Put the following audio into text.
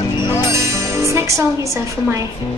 This next song is for my